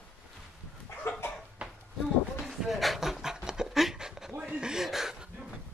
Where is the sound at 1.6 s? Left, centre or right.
Centre.